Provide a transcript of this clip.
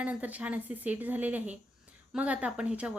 नंतर छान अशी सेट झालेली आहे. मग आता आपण ह्याच्या